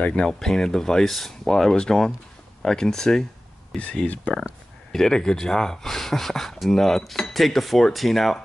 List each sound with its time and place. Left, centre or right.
0.0 s speech: centre
4.9 s speech: centre